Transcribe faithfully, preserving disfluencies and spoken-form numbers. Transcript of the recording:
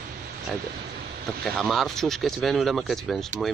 هذا الترقيعه ما عرفتش واش كتبان ولا ما كتبانش. المهم.